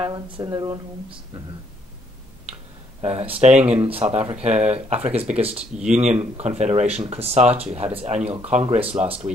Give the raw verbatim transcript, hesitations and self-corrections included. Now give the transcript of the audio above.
Violence in their own homes. Mm-hmm. Uh, staying in South Africa, Africa's biggest union confederation, COSATU, had its annual congress last week.